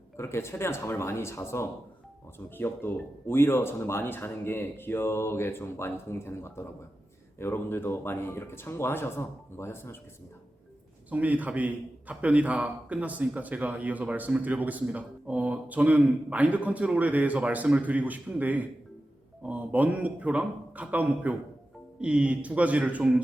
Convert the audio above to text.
그렇게 최대한 잠을 많이 자서 좀 기억도 오히려 저는 많이 자는 게 기억에 좀 많이 도움이 되는 것 같더라고요. 여러분들도 많이 이렇게 참고하셔서 공부하셨으면 좋겠습니다. 성민이 답변이 다 끝났으니까 제가 이어서 말씀을 드려보겠습니다. 저는 마인드 컨트롤에 대해서 말씀을 드리고 싶은데 먼 목표랑 가까운 목표 이 두 가지를 좀